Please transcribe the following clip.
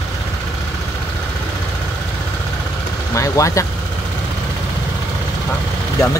Máy quá chắc. Đó, giờ mới.